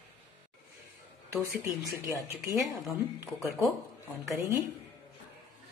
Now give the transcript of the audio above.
2 से 3 सीटी आ चुकी है। अब हम कुकर को ऑन करेंगे।